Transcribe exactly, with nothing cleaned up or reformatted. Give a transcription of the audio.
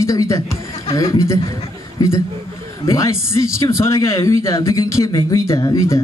Uyda, uyda. Uyda. Uyda. Voy, sizni hech kim so'ragan uyda, bugun kelmang, uyda, uyda.